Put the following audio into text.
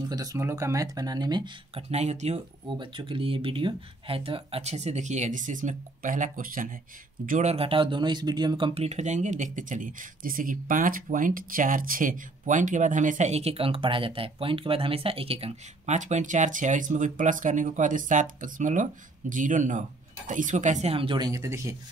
जिनको दशमलव का मैथ बनाने में कठिनाई होती हो वो बच्चों के लिए ये वीडियो है, तो अच्छे से देखिएगा। जिससे इसमें पहला क्वेश्चन है, जोड़ और घटाव दोनों इस वीडियो में कंप्लीट हो जाएंगे, देखते चलिए। जैसे कि 5.46, पॉइंट के बाद हमेशा एक एक अंक पढ़ा जाता है, पॉइंट के बाद हमेशा एक एक अंक। 5.46 और इसमें कोई प्लस करने को कह दे 7.09, तो इसको कैसे हम जोड़ेंगे? तो देखिए।